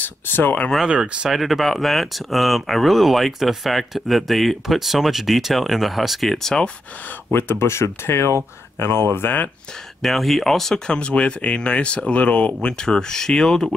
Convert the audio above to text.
So I'm rather excited about that. I really like the fact that they put so much detail in the husky itself with the bushed tail and all of that. Now he also comes with a nice little winter shield.